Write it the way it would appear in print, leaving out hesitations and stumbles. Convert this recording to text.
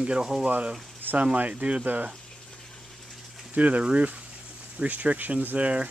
Get a whole lot of sunlight due to the roof restrictions there.